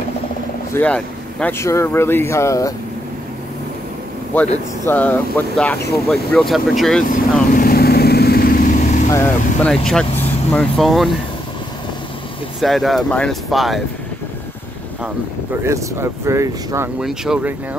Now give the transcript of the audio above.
So yeah, not sure really what the actual like real temperature is. When I checked my phone, it said -5. There is a very strong wind chill right now.